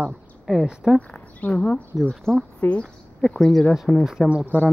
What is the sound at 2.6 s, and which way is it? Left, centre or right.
Speech, left.